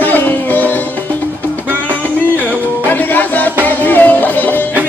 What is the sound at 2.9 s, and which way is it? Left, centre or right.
Music, left.